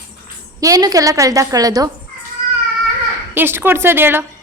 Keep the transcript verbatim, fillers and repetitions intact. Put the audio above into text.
ಏನಕ್ಕೆಲ್ಲ ಕಳ್ದಾಕೊಳ್ಳೋದು? ಎಷ್ಟು ಕೊಡ್ಸೋದು ಹೇಳು.